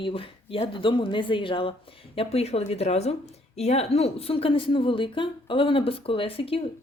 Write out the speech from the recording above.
Я додому не заїжджала. Я поїхала відразу. І я, ну, сумка не сильно велика, але вона без колесиків.